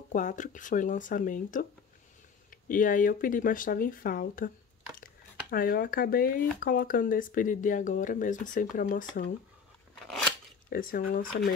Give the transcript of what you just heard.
4, que foi lançamento. E aí eu pedi, mas estava em falta. Aí eu acabei colocando esse pedido de agora, mesmo sem promoção. Esse é um lançamento.